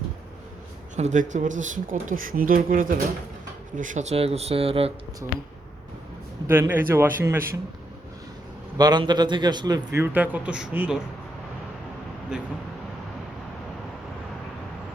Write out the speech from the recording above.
আপনারা দেখতে পারতেছেন কত সুন্দর করে তারা আসলে সাজায় গোছায় রাখতো। দেন এই যে ওয়াশিং মেশিন, বারান্দাটা থেকে আসলে ভিউটা কত সুন্দর দেখুন।